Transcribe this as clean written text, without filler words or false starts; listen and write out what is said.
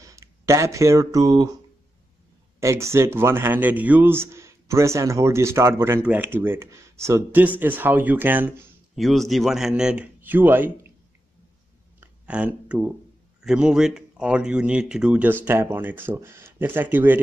Tap here to exit one-handed use, press and hold the start button to activate. So this is how you can use the one-handed UI, and to remove it, all you need to do, just tap on it. So let's activate.